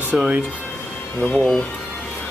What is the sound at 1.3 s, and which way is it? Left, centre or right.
Speech, centre.